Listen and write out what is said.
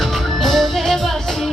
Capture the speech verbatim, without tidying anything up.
মনে বাসি।